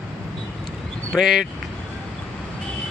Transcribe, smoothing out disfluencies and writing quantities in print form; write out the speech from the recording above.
Parade.